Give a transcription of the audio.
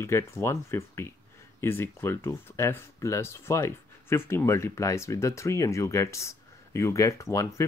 Get 150 is equal to f plus 5. 50 multiplies with the 3 and you get 150.